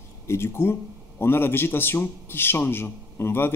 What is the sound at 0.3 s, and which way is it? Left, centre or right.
A man's voice, left.